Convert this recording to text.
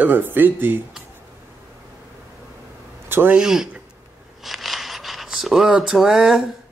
750. Twin, you. Well, twin.